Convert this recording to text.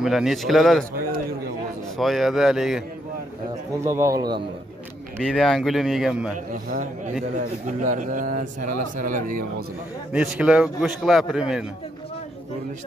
Bilan necha kilolar? Soyada yurgan qo'zilar. Soyada haligi. Qo'lda bog'ilgan bu. Bedani gulini yeganman. Aha, bedalar gullardan saralab saralab yegan qo'zilar. Necha kilo go'sht qiladi примерно? Ko'rinish.